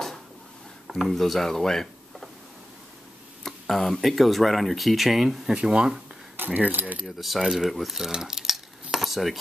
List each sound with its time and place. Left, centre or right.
0.8 s speech: centre
3.4 s speech: centre
5.5 s speech: centre
6.3 s speech: right
7.1 s speech: centre
7.7 s dishes: centre